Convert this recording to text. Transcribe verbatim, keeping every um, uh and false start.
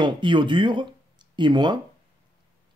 Iodure, I moins.